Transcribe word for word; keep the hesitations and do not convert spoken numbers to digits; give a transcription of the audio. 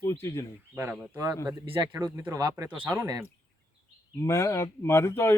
કોઈ ચીજ નહીં. બરાબર, તો આ બધ- બીજા ખેડૂત મિત્રો વાપરે તો સારું ને એમ? મેં મારી તો.